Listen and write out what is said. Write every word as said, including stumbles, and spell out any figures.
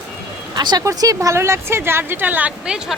আশা করছি ভালো লাগছে। যার যেটা লাগবে।